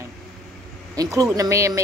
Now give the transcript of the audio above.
Including the man-made.